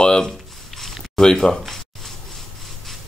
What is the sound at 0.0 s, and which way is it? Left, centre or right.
Speech, centre.